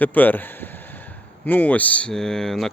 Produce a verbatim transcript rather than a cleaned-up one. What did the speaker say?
Тепер, ну ось, е, на.